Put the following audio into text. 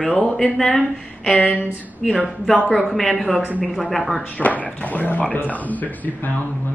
In them, and you know, Velcro command hooks and things like that aren't strong enough to hold it up on its own. 60-pound.